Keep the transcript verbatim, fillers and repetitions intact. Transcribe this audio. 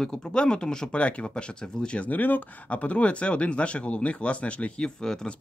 Велику проблему, тому що поляки, по-перше, це величезний ринок, а по-друге, це один з наших головних, власне, шляхів транспорту.